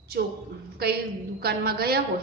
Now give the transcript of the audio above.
કઈ દુકાનમાં ગયા હોય.